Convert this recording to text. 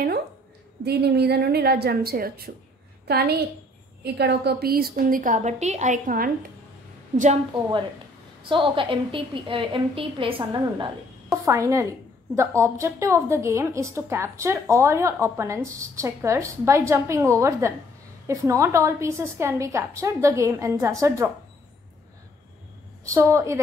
నేను దీని మీద నుండి ఇలా జంప్ చేయొచ్చు, కానీ ఇక్కడ ఒక పీస్ ఉంది కాబట్టి I can't jump over it. So ఒక ఎంటీ ప్లేస్ అన్నది ఉండాలి. Finally, the objective of the game is to capture all your opponent's checkers by jumping over them. If not all pieces can be captured, the game ends as a draw. So ఇది.